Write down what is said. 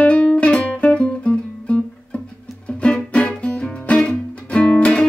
(no speech)